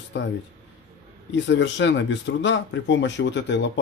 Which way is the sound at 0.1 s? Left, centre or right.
Left.